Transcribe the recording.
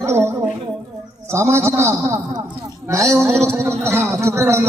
ಸಾಮಾಜಿಕ ನ್ಯಾಯವನ್ನು ಒದಗಿಸ್ತಕ್ಕಂತಹ ಚಿತ್ರಗಳನ್ನು.